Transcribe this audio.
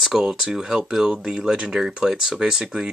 Skull to help build the legendary plates. So basically you